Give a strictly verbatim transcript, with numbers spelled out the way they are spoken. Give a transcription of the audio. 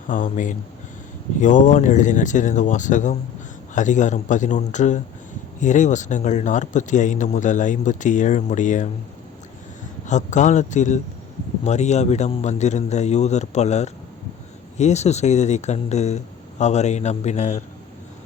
ஆமேன். யோவான் எழுதிய நற்செய்தி வாசகம், அதிகாரம் பதினொன்று, இறைவசனங்கள் நாற்பத்தி ஐந்து முதல் ஐம்பத்தி ஏழு முடிய. அக்காலத்தில் மரியாவிடம் வந்திருந்த யூதர் பலர் இயேசு செய்ததைக் கண்டு அவரை நம்பினர்.